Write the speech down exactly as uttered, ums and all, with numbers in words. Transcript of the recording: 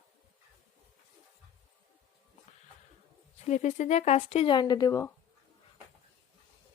Slip stitch দিয়ে কাজটি joint দেব।